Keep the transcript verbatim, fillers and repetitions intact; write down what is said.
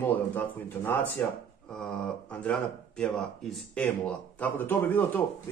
Mol, jel tako, intonacija, uh, Andreana pjeva iz E mola. Tako da to bi bilo to.